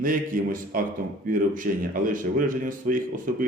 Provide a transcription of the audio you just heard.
Не якимось актом віровчення, а лише вираженням своїх особистих.